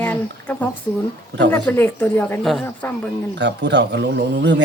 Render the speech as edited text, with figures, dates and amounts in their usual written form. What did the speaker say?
นกับ60มันก็เป็นเลขตัวเดียวกันอยู่ซ่อมเบิ่งกัน ครับผู้เฒ่าก็หลงหลงลืม